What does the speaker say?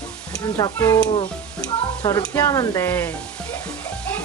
요즘 자꾸 저를 피하는데.